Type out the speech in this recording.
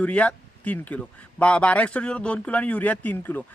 Urea 3 kilo, 12 61 0 2 kilo आणि urea 3 kilo.